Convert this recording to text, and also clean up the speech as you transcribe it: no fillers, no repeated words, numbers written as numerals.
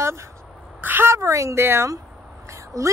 Covering them,